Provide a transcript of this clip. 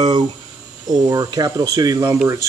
Or Capital City Lumber. It's